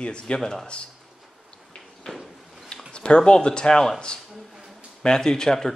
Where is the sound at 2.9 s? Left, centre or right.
Left.